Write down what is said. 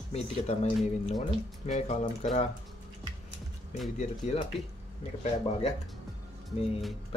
මේ ටික තමයි මේ වෙන්න ඕන. මේ කලවම් කරා මේ විදියට තියලා අපි මේක පැය භාගයක් මේ.